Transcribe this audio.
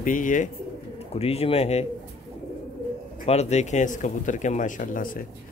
अभी ये कुरीज में है, पर देखें इस कबूतर के माशाल्लाह से।